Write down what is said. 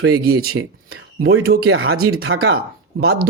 হয়ে গিয়েছে। বৈঠকে হাজির থাকা বাধ্য।